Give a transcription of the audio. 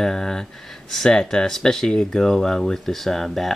set, especially to go with this Bat.